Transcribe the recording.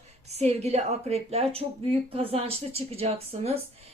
Sevgili akrepler, çok büyük kazançlı çıkacaksınız.